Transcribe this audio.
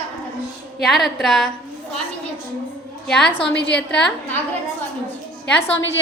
ಯಾರ ಹತ್ರ? ಯಾರ ಸ್ವಾಮೀಜಿ ಹತ್ರ? ಯಾವ ಸ್ವಾಮೀಜಿ?